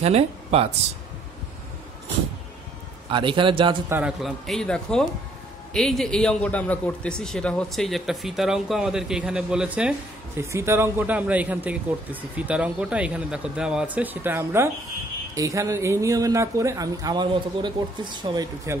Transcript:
এখানে 5, আর এখানে যা আছে তা রাখলাম। এই দেখো, এই যে এই অঙ্কটা আমরা করতেছি সেটা হচ্ছে এই যে একটা ফিতার অঙ্ক আমাদেরকে এখানে বলেছে, সেই ফিতার অঙ্কটা আমরা এখান থেকে করতেছি। ফিতার অঙ্কটা এখানে দেখো দেওয়া আছে, সেটা আমরা এখানে এই নিয়মে না করে আমি আমার মতো করে করতেছি, সবাই একটু খেয়াল।